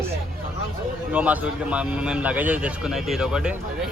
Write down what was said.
ఇంకో మా సూట్ మేము లగేజ్ తెచ్చుకున్న అయితే ఇది ఒకటి.